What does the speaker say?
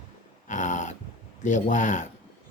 เรียกว่า